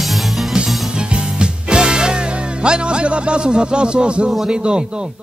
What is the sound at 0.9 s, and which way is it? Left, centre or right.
Music, centre.